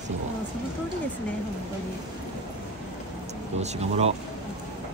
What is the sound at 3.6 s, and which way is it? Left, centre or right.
Speech, centre.